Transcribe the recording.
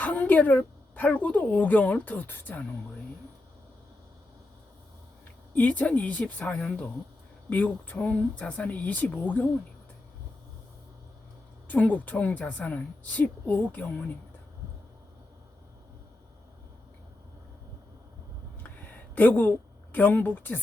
한 개를 팔고도 5경 원을 더 투자하는 거예요. 2024년도 미국 총자산이 25경 원이거든요. 중국 총자산은 15경 원입니다. 대구 경북지사.